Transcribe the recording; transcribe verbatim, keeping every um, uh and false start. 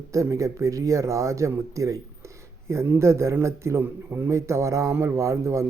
மிகப்பெரிய ராஜ முத்திரை. எந்த தருணத்திலும் உண்மை தவறாமல் வாழ்ந்து வந்த.